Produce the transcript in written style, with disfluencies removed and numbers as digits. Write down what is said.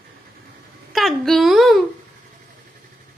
Kagum.